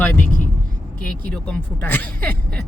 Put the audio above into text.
হয় দেখি কে কীরকম ফুটায়।